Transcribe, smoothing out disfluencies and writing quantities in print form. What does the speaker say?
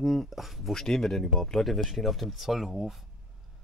Ach, wo stehen wir denn überhaupt? Leute, wir stehen auf dem Zollhof.